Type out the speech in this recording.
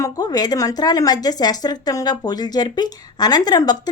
వేద మంత్రాల మధ్య శాస్త్రోక్తంగా పూజలు జరిపి అనంతరం భక్తులు.